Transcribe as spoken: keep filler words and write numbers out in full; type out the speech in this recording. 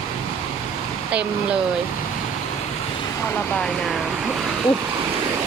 เต็มเลย ท่อระบายน้ำอุ๊ย